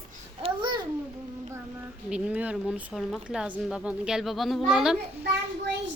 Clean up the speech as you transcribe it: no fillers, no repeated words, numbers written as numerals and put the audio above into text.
Alır mı bunu bana? Bilmiyorum, onu sormak lazım babanı. Gel babanı bulalım. Ben bu.